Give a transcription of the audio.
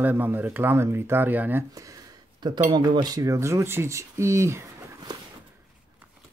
Mamy reklamę Militaria, nie? To mogę właściwie odrzucić i.